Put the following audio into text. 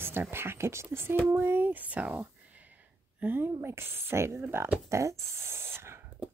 They're packaged the same way, so I'm excited about this.